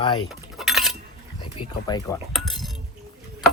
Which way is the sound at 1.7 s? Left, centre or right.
Centre.